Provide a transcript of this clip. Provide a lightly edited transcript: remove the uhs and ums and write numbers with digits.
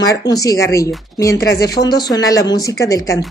Un cigarrillo, mientras de fondo suena la música del cantante.